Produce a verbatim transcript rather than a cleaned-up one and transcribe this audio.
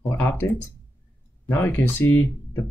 or update. Now you can see the